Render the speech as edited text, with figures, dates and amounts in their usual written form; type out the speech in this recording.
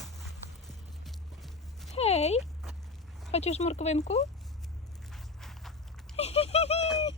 Гей! Хочеш морквинку?